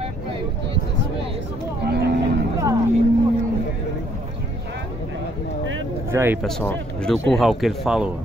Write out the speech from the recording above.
Vê aí, pessoal, os do curral que ele falou.